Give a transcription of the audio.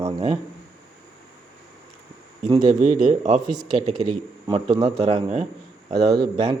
வாங்க. இந்த வீடு ஆஃபீஸ் கேட்டகரி மட்டும்தான் தராங்க. அதாவது பேங்க்.